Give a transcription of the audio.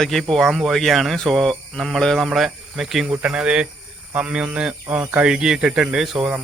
പോകാൻ പോവുകയാണ്. സോ നമ്മൾ നമ്മുടെ മെക്കിൻകുട്ടനെ അതേ മമ്മി ഒന്ന് കഴുകിയിട്ടിട്ടുണ്ട്. സോ.